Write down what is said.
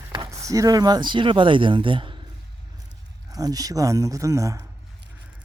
씨를 받아야 되는데 아주 씨가 안 굳었나.